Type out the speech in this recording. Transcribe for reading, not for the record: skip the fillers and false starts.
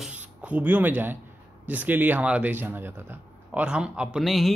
खूबियों में जाएं जिसके लिए हमारा देश जाना जाता था, और हम अपने ही।